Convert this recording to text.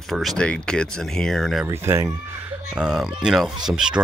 First aid kits in here and everything. You know, some